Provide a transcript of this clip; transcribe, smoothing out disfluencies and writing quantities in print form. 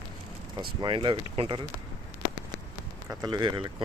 First మైండ్లో పెట్టుకుంటారు, కథలు వేరే లెక్క.